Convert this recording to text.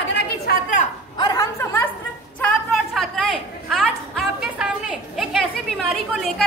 आगरा की छात्रा और हम समस्त छात्र और छात्राएं आज आपके सामने एक ऐसी बीमारी को लेकर।